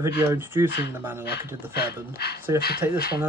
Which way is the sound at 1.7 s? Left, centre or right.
Left.